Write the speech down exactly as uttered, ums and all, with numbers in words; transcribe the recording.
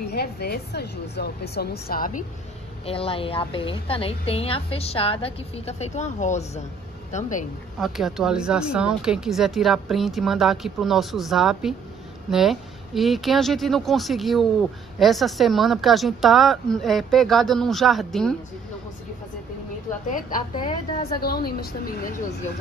Reversa, Josi, ó, o pessoal não sabe. Ela é aberta, né? E tem a fechada que fica feita uma rosa também. Aqui a atualização, quem quiser tirar print e mandar aqui pro nosso zap, né? E quem a gente não conseguiu essa semana, porque a gente tá é, pegada num jardim. Sim, a gente não conseguiu fazer atendimento até, até das aglaonemas também, né, Josi?